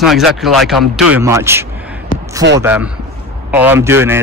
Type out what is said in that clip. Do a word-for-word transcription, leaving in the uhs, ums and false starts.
Not exactly like I'm doing much for them. All I'm doing is